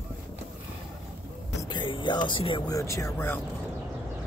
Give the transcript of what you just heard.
Okay, y'all see that wheelchair ramp?